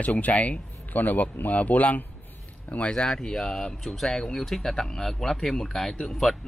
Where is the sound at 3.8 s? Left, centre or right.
Centre.